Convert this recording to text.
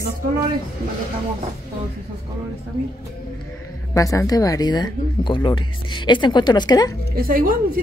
Los colores, manejamos todos esos colores también. Bastante variedad en colores. ¿Esta en cuánto nos queda? Esa igual, en